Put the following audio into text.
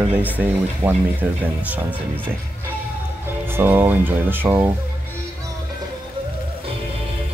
They say, with 1 meter than Champs-Élysées. So enjoy the show.